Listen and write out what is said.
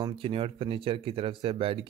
Chiniot furniture की तरफ से बेड।